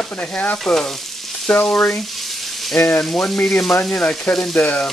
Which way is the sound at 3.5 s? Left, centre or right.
Centre.